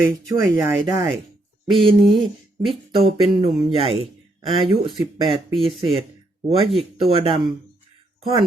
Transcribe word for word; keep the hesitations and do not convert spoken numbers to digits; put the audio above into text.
ช่วยยายได้ ปีนี้บิ๊กโตเป็นหนุ่มใหญ่ อายุสิบแปดปีเศษ หัวหยิกตัวดำ ค่อน